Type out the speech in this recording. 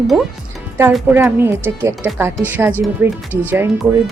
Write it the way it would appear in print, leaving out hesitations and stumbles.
তারপরে আমি এটাকে একটা কাঠির সাহায্যে এভাবে ডিজাইন করে।